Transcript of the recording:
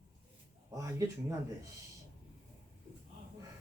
와, 이게 중요한데. 씨.